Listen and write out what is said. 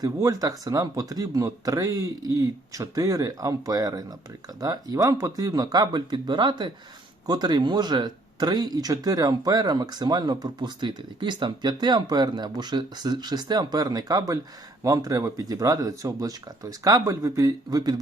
Вольтах, це нам потрібно 3,4 ампери, наприклад. Да? І вам потрібно кабель підбирати, котрий може 3,4 ампера максимально пропустити. Якийсь там 5 амперний або 6 амперний кабель вам треба підібрати до цього блочка. Тобто кабель ви